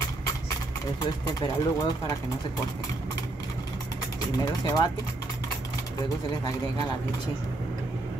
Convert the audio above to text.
Eso es temperar los huevos para que no se corten. Primero se bate, luego se les agrega la leche.